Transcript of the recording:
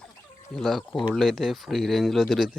ఇలా కోళ్ళు అయితే ఫ్రీ రేంజ్లో తిరుగుతాయి.